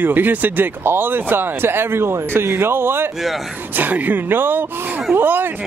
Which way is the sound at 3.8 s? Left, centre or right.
Right.